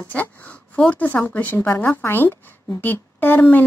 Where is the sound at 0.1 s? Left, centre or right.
Left.